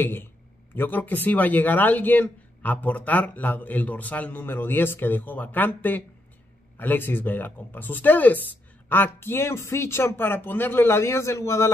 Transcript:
Yo creo que sí va a llegar alguien a aportar el dorsal número 10 que dejó vacante Alexis Vega, compas. Ustedes, ¿a quién fichan para ponerle la 10 del Guadalajara?